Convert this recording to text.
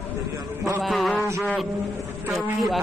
เพราะว่าเฮ็ดแบบ QR.